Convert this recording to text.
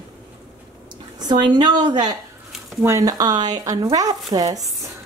So I know that when I unwrap this,